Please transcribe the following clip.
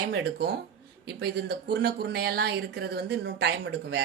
எடுக்கும். இப்போ இது இந்த குருணையெல்லாம் இருக்கிறது வந்து இன்னும் டைம் எடுக்கும்.